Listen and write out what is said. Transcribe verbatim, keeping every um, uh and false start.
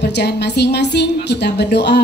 Kepercayaan masing-masing, kita berdoa.